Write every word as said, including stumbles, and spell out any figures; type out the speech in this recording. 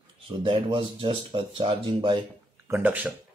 So that was just a charging by conduction.